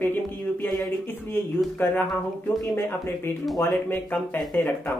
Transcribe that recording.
Paytm की UPI ID इसलिए use कर रहा हूं क्योंकि मैं अपने पेटीएम वॉलेट में कम पैसे रखता हूं।